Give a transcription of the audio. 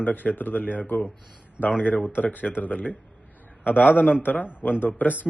ಕ್ಷೇತ್ರದಲ್ಲಿ ಹಾಗೂ ದಾವಣಗೆರೆ ಉತ್ತರ ಕ್ಷೇತ್ರದಲ್ಲಿ. ಅದಾದ ನಂತರ ಒಂದು ಪ್ರೆಸ್.